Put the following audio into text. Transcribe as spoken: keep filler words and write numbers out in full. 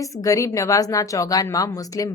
ગરીબ નવાઝના ચોગાનમાં મુસ્લિમ.